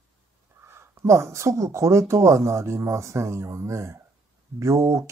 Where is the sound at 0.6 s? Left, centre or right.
Right.